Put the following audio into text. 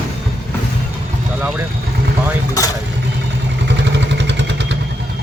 ચાલો, આપણે પાણીપુરી ખાઈએ.